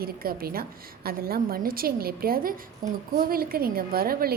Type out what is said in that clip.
இருக்குது அப்படின்னா அதெல்லாம் மன்னிச்சு எங்களை எப்படியாவது உங்கள் கோவிலுக்கு நீங்கள் வரவழை.